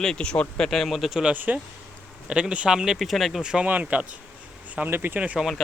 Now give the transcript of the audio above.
একটি শর্ট প্যাটার্নের মধ্যে চলে আসছে। এটা কিন্তু সামনে পিছনে একদম সমান কাজ, সামনে পিছনে সমান কাজ।